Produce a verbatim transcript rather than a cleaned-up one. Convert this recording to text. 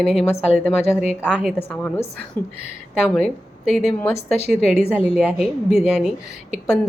हे मसाले तर माझ्या घरी एक आहे तसा माणूस, त्यामुळे. तर इथे मस्त अशी रेडी झालेली आहे बिर्याणी. एक पंधरा.